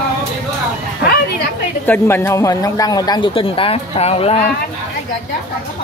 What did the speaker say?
Kênh mình không đăng, mình đăng vô kênh người ta tào lao.